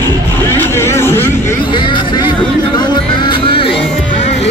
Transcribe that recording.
B-N-T-E-N-T, do you know what that means?